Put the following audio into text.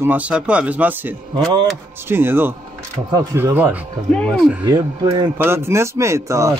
Ma šta je pravi bez mase? A? S čim je do? Pa kako ću da vadim kad je masa? Jebem. Pa da ti ne smeta. A.